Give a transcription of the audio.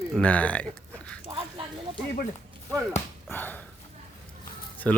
नाही. चलो.